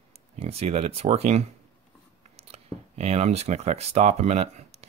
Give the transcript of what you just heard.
You can see that it's working. And I'm just going to click stop a minute.